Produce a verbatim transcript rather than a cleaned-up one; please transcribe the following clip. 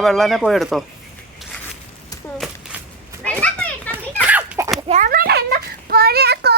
വെള്ളനെ പോയി എടുത്തോ.